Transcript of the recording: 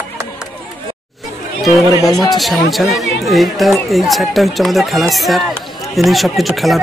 তো এবারে বল মারছে শ্যামল স্যার। এই স্যারটা হচ্ছে আমাদের খেলার স্যার, ইনি সব কিছু খেলার।